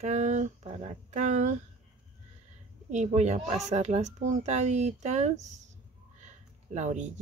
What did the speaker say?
Acá, para acá. Y voy a pasar las puntaditas, la orillita.